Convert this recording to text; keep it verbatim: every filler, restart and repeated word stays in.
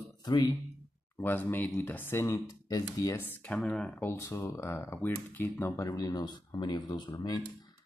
Three was made with a Zenit S D S camera, also uh, a weird kit, nobody really knows how many of those were made.